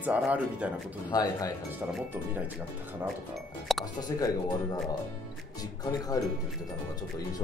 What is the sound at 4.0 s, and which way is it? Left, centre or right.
Speech, centre.